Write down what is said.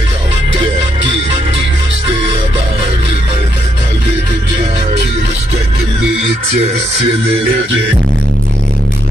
Yeah, get it, stay about it. I live in kill, stack a million to the ceiling.